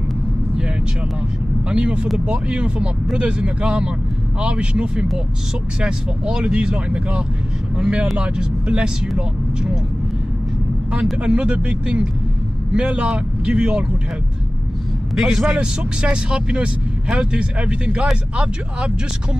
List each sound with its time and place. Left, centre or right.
1.7 s speech: right
11.1 s speech: right
15.1 s speech: centre